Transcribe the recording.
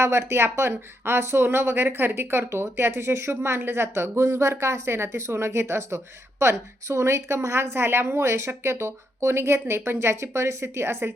वरती आपण सोनं वगैरे खरेदी करतो, ते अतिशय शुभ मानलं जातं. गुंजभर का असे ना ते सोनं घेत असतो. पण सोनं इतकं महाग झाल्यामुळे शक्यतो कोणी घेत नाही, पण ज्याची परिस्थिती असेल.